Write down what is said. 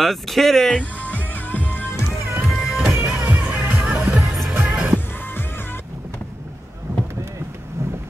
Just kidding.